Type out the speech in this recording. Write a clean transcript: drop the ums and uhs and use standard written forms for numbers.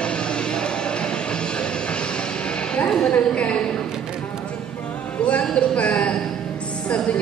Memenangkan uang berupa 1